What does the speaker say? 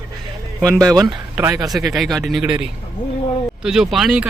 One by one try કરશે કે કઈ ગાડી નીકળે રહી. તો જો પાણી.